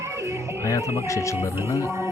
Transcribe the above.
Hayata bakış açılarını.